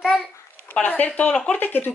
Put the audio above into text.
Para hacer todos los cortes que tú